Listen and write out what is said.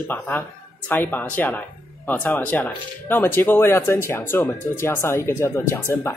把它拆拔下来，拆拔下来。那我们结构为了要增强，所以我们就加上一个叫做角层板。